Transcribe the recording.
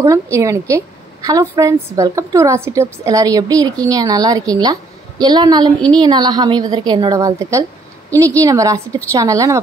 புகழும் இறைவனுக்கே. Hello friends, welcome to Rasi Tips. எல்லோரும் எப்படி இருக்கீங்க? நல்லா இருக்கீங்களா? எல்லா நாளும் இனிய நாளாக அமைவதற்கு என்னோட வாழ்த்துக்கள். இன்றைக்கி நம்ம ராசி டிப்ஸ் சேனலில் நம்ம